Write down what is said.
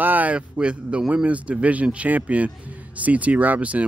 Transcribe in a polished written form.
Live with the women's division champion, CT Robinson.